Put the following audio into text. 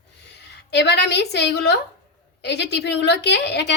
এবার আমি সেইগুলো এই যে টিফিনগুলোকে একে